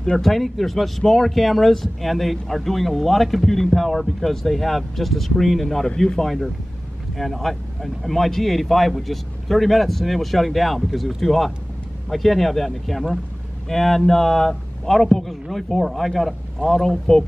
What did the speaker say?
They're tiny, there's much smaller cameras, and they are doing a lot of computing power because they have just a screen and not a viewfinder. And my G85 was just 30 minutes and it was shutting down because it was too hot. I can't have that in the camera. And autofocus was really poor. I got autofocus.